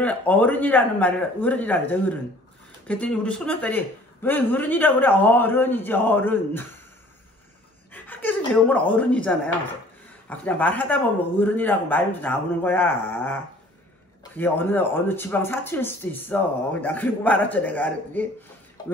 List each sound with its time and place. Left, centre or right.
0.0 s speech: centre
7.9 s speech: centre